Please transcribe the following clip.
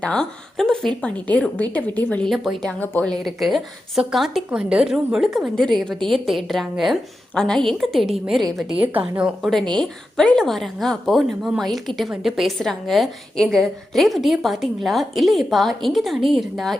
தான் ரொம்ப ஃபீல் பண்ணிட்டே வீட்டை விட்டு வெளியில் போயிட்டாங்க போல இருக்கு. ஸோ கார்த்திக் வந்து ரூம் முழுக்க வந்து ரேவதியை தேடுறாங்க. ஆனால் எங்கே தேடியுமே ரேவதியை காணோம். உடனே வெளியில் வராங்க. அப்போது நம்ம மயில் கிட்ட வந்து பேசுகிறாங்க, எங்க ரேவதியை பார்த்தீங்களா? இல்லையேப்பா, இங்கே தானே இருந்தா.